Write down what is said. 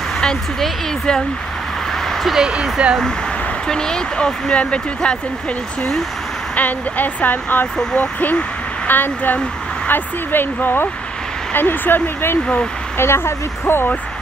And today is 28th of November 2022, and as I'm out for walking, and I see rainbow, and he showed me rainbow, and I have recorded.